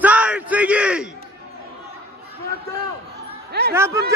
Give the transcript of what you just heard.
Tired, Siggy! Snap down! Snap him.